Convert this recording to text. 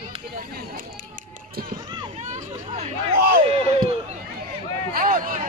Wow.